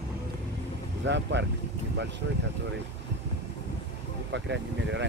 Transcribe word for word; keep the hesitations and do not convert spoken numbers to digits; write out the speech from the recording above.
Зоопарк небольшой, который, ну, по крайней мере, раньше.